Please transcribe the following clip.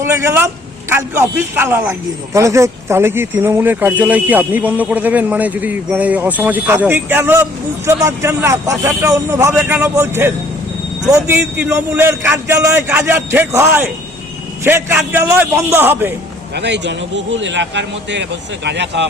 চলে গেলাম, কালকে অফিস তালা লাগিয়ে দেবো। তাহলে কি তৃণমূলের কার্যালয় কি আপনি বন্ধ করে দেবেন? মানে যদি মানে অসামাজিক কাজ হয়? আপনি কেন বুঝতে পারছেন না কথাটা, অন্যভাবে কেন বলছেন? যদি তৃণমূলের কার্যালয়ে কাজের ঠিক হয়, সে কার্যালয় বন্ধ হবে। দাদা, এই জনবহুল এলাকার মধ্যে অবশ্যই গাঁজা খাওয়া।